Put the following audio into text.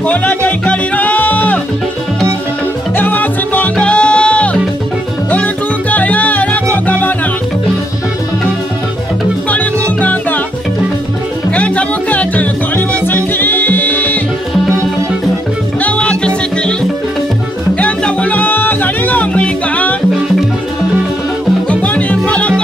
Olagaikalira ewasikonde olituuka yerako gabana koli kunganga keta bukete koli busiki ewakisiki endawulo galinga omwiga. Ogwani.